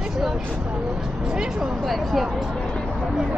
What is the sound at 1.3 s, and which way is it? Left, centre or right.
Speech, centre.